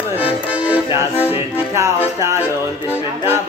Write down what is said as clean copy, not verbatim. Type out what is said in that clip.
Das sind die Chaos-Tage und ich bin dabei.